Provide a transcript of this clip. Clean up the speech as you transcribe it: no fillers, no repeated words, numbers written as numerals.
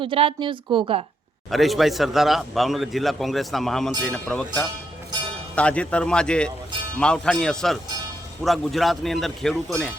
Gujarat news, Ghogha. Hareshbhai Sardhara, Bhavnagar જિલ્લા કોંગ્રેસના મહામંત્રી અને પ્રવક્તા. તાજેતરમાં જે માવઠાની અસર પૂરા ગુજરાતની અંદર ખેડૂતોને